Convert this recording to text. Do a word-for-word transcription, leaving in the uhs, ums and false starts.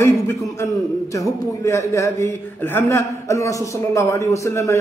بكم أن تهبوا إلى إلى هذه الحملة. الرسول صلى الله عليه وسلم.